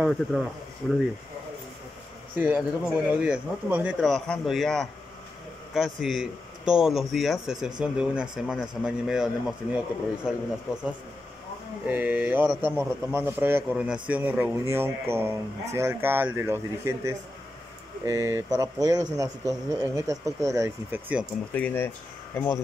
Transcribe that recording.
Este trabajo. Buenos días. Sí, ante todo, buenos días. Nosotros hemos venido trabajando ya casi todos los días, a excepción de una semana, semana y media donde hemos tenido que priorizar algunas cosas. Ahora estamos retomando previa coordinación y reunión con el señor alcalde, los dirigentes, para apoyarlos en la situación, en este aspecto de la desinfección. Como usted viene, hemos